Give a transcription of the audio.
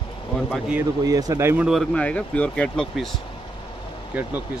और बाकी ये देखो, ये ऐसा डायमंड वर्क में आएगा, pure catalogue piece, catalogue piece.